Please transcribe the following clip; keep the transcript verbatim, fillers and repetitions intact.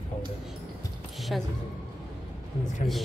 好的。 Shut. 看。